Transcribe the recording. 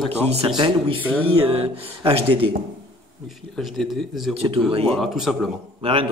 Qui s'appelle Wi-Fi HDD. Wi-Fi HDD 02, voilà, tout simplement.